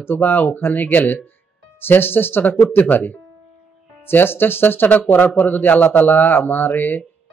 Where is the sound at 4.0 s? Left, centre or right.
Left.